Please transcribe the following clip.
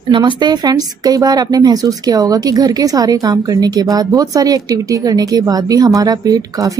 नमस्ते फ्रेंड्स, कई बार आपने महसूस किया होगा कि घर के सारे काम करने के बाद, बहुत सारी एक्टिविटी करने के बाद भी हमारा पेट काफ़ी